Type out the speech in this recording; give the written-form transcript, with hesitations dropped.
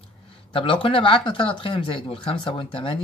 طب لو كنا بعتنا ثلاث قيم زي دول 5.8.